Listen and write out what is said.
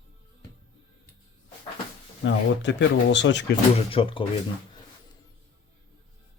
А, от тепер волосочки дуже чітко видно.